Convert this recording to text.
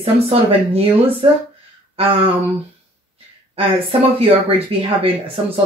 Some sort of a news. Some of you are going to be having some sort